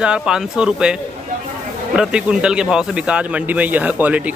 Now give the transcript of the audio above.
500 रुपये प्रति क्विंटल के भाव से बिका आज मंडी में यह क्वालिटी।